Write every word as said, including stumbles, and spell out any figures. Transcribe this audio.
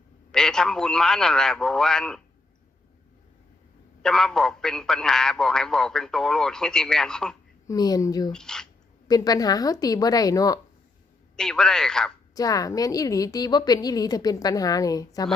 ไปทำบุญมานั่นแหละ บอกว่า จะมาบอกเป็นปัญหาบอกให้บอกเป็นโตโลดที่สิแม่น แม่นอยู่ เป็นปัญหาเฮาตีบ่ได้เนาะ ตีบ่ได้ครับ จ้าแม่นอีหลีตีบ่เป็นอีหลีถ้าเป็นปัญหานี่สา